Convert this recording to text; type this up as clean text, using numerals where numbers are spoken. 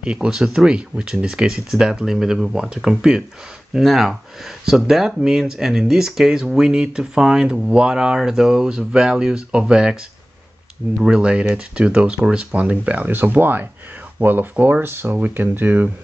equals to 3, which in this case it's that limit that we want to compute. Now, so that means, and in this case, we need to find what are those values of x related to those corresponding values of y. Well, of course, so we can do